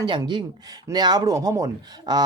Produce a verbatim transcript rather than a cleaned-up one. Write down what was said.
อย่างยิ่งแนวหลวงพ่อมน